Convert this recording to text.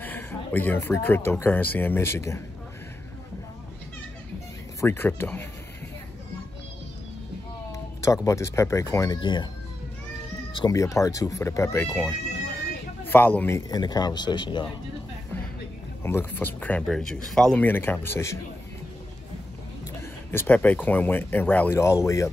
We getting free cryptocurrency in Michigan. Free crypto. Talk about this Pepe coin again. It's gonna be a part two for the Pepe coin. Follow me in the conversation, y'all. I'm looking for some cranberry juice. Follow me in the conversation. This Pepe coin went and rallied all the way up.